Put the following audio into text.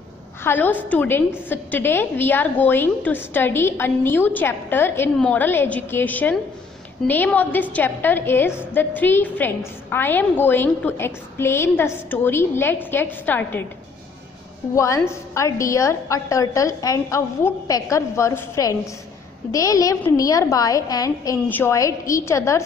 Hello students, so today we are going to study a new chapter in moral education. Name of this chapter is The Three Friends. I am going to explain the story. Let's get started. Once a deer, a turtle and a woodpecker were friends. They lived nearby and enjoyed each other's